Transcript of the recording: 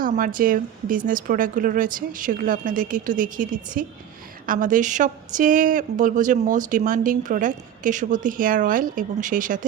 আমার যে বিজনেস প্রোডাক্টগুলো রয়েছে সেগুলো আপনাদেরকে একটু দেখিয়ে দিচ্ছি। আমাদের সবচেয়ে বলবো যে most demanding product Keshobati hair oil এবং সেই সাথে